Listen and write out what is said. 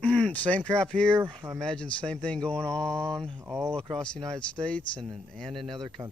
Same crap here. I imagine same thing going on all across the United States and in other countries.